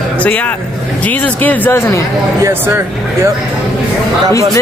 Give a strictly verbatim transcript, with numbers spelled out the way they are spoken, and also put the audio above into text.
So yeah, Jesus gives, doesn't he? Yes, sir. Yep. God bless.